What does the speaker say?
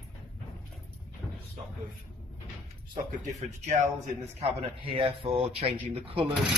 Stock of different gels in this cabinet here for changing the colours.